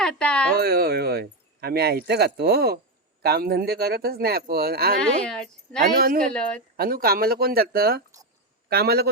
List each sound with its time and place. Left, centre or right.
0.0 s speech: centre
0.5 s speech: right
4.9 s speech: centre
6.0 s a woman's voice: right